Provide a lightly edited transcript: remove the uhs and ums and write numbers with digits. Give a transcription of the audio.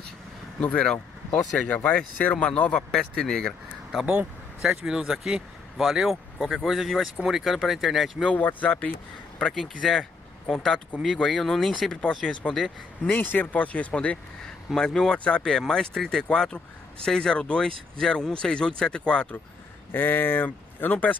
No verão. Ou seja, vai ser uma nova peste negra, tá bom? 7 minutos aqui, valeu. Qualquer coisa a gente vai se comunicando pela internet. Meu WhatsApp aí, para quem quiser contato comigo aí, eu nem sempre posso te responder, nem sempre posso te responder, mas meu WhatsApp é +34 602 01 6874. Eu não peço.